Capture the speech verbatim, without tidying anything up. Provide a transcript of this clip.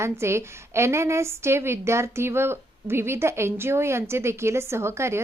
यांचे N N एसचे विद्यार्थी व विविध N G O यांचे देखील सहकार्य.